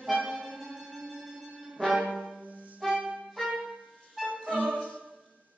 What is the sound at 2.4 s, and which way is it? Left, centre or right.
Music, right.